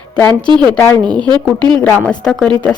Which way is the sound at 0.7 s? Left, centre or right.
Centre.